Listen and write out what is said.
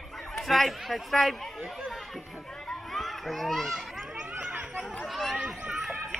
Subscribe, subscribe.